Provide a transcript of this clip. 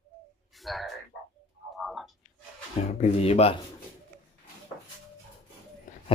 આપણે જઈએ બહાર.